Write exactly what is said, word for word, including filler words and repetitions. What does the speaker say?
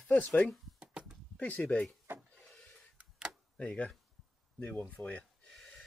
First thing, P C B. There you go, new one for you.